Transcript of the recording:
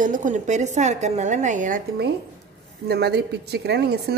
இது வந்து கொஞ்சம் பெருசாக இருக்கிறதுனால நான் எல்லாத்தையுமே இந்த மாதிரி பிச்சுக்கிறேன். நீங்கள் சின்ன